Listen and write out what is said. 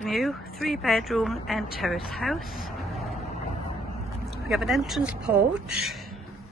New 3-bedroom and terrace house. We have an entrance porch.